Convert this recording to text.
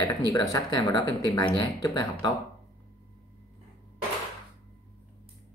Rất nhiều cái đầu sách, các em vào đó các em tìm bài nhé. Chúc các em học tốt.